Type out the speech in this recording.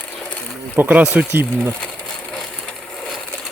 По красоті, блін.